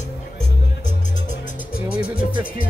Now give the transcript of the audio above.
You know, we've been to 15.